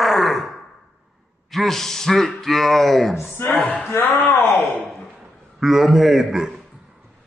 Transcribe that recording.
Just sit down. Sit down. Here, I'm holding it.